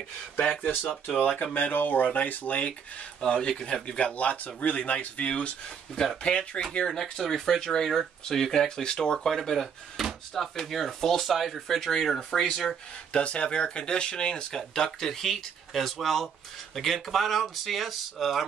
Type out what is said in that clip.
Back this up to like a meadow or a nice lake. You've got lots of really nice views. You've got a pantry here next to the refrigerator, so you can actually store quite a bit of stuff in here, and a full-size refrigerator and freezer. Does have air conditioning. It's got ducted heat as well. Again, come on out and see us. I'm